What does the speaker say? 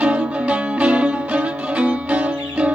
(no speech)